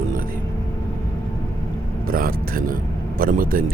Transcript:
ఉన్నది. ప్రార్థన పరమతండ్రి.